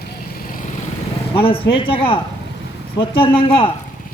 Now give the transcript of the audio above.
మనం స్వేచ్ఛగా స్వచ్ఛందంగా.